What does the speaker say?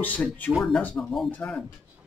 Said Jordan, that's been a long time.